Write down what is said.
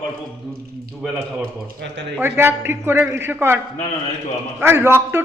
দুবেলা খাবার পর। ওই দেখ, ঠিক করে ইসে কর। না না না, এই তো আমার। ওই রক্ত।